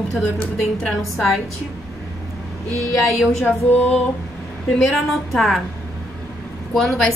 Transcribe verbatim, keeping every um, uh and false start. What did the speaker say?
Computador pra poder entrar no site. E aí eu já vou primeiro anotar quando vai